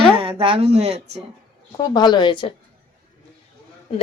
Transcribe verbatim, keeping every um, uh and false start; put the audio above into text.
হ্যাঁ, দারুণ হয়েছে। খুব ভালো হয়েছে।